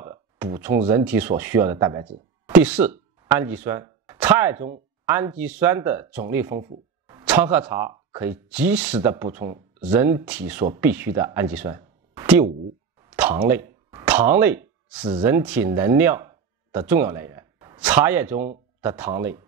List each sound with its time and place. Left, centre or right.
0.4 s speech: centre
13.0 s a sound: centre
15.0 s speech: centre